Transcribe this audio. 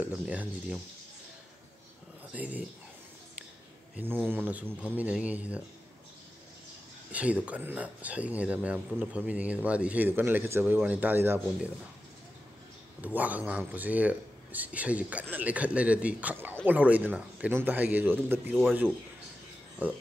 ꯆꯠꯂꯕꯅꯤ ꯑꯍꯟꯁꯤꯗꯤ ꯌꯦꯡꯉꯨ꯫ ꯑꯗꯩꯗꯤ ꯅꯣꯡꯃꯅ ꯁꯨꯝ ꯐꯝꯃꯤꯟꯅꯔꯤꯉꯩꯁꯤꯗ ꯏꯁꯩꯗꯣ ꯀꯟꯅ ꯁꯛꯏꯉꯩꯗ, ꯃꯌꯥꯝ ꯄꯨꯟꯅ ꯐꯝꯃꯤꯟꯅꯔꯤꯉꯩꯗ, ꯃꯥꯗꯤ ꯏꯁꯩꯗꯣ ꯀꯟꯅ ꯂꯩꯈꯠꯆꯕꯩ ꯋꯥꯅꯤ, ꯇꯥꯗꯤ ꯇꯥꯄꯣꯟꯇꯦꯗꯅ꯫ ꯑꯗꯨ ꯋꯥꯒ ꯉꯥꯡꯉꯛꯄꯁꯦ, ꯏꯁꯩꯁꯦ ꯀꯟꯅ ꯂꯩꯈꯠ ꯂꯩꯔꯗꯤ ꯈꯪꯂꯥꯎꯒ ꯂꯥꯎꯔꯛꯏꯗꯅ, ꯀꯩꯅꯣꯝꯇ ꯍꯥꯏꯒꯦꯁꯨ, ꯑꯗꯨꯝꯇ ꯄꯤꯔꯛꯑꯣ ꯍꯥꯏꯁꯨ꯫ ꯑꯗꯣ꯫